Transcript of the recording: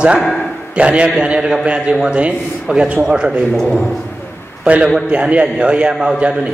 ध्यान याये, ध्यान याये धकाः ब्वाँय् जुइवं चाहिँ उकिं छुं अर्थ दइ मखु। पहिला व ध्यान याये न्ह्यः यायेमाःगु ज्या दु नि।